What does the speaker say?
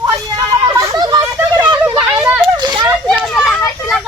কষ্ট করে।